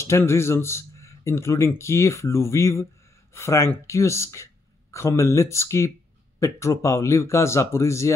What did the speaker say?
10 regions, including Kiev, Lviv, Frankivsk, Khmelnytsky, Petropavlivka, Zaporizhia,